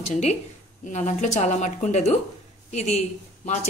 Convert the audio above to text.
నా దాంట్లో చాలా మటుకుండదు. ఇది మా.